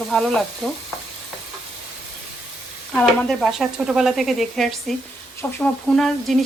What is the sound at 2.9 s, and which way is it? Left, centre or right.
Speech, centre.